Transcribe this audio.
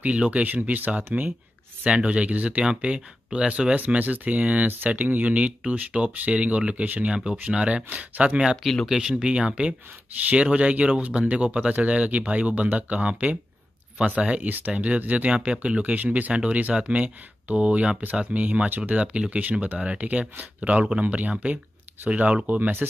आपकी लोकेशन भी साथ में सेंड हो जाएगी। जैसे तो यहाँ पे to SOS message setting you need to stop sharing और लोकेशन यहाँ पे ऑप्शन आ रहा है। साथ में आपकी लोकेशन भी यहाँ पे शेयर हो जाएगी और उस बंदे को पता चल जाएगा कि भाई वो बंदा कहाँ पे फंसा है इस टाइम। जैसे तो यहाँ पे आपकी लोकेशन भी सेंड हो रही है साथ में, तो यहाँ पे साथ में हिमाचल प्रदेश आपकी लोकेशन बता रहा है, ठीक है। तो राहुल को नंबर यहाँ पे, सॉरी राहुल को मैसेज।